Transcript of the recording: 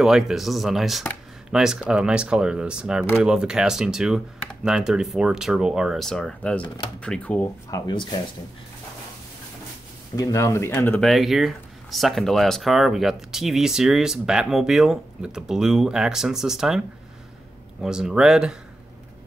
Like this. This is a nice color of this, and I really love the casting too. 934 Turbo RSR. That is a pretty cool Hot Wheels casting. Getting down to the end of the bag here. Second to last car, we got the TV series Batmobile with the blue accents this time. Was in red.